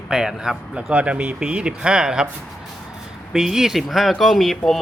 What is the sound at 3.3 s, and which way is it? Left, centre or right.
A man's voice, centre.